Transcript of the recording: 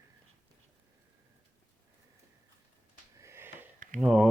No.